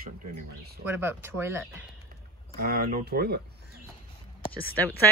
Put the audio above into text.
Anyway, so. What about toilet? No toilet. Just outside.